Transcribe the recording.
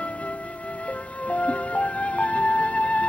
(no speech)